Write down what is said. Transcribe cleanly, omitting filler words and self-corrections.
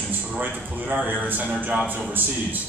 For the right to pollute our air and send our jobs overseas.